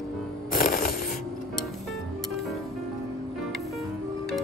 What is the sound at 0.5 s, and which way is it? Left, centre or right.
Mechanisms, left.